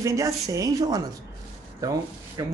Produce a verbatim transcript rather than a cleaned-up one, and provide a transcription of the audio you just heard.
Vende a cem, Jonas. Então, eu